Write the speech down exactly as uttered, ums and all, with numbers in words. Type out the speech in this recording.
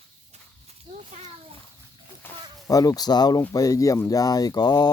พาลูกสาวลงไปเยี่ยมยายก่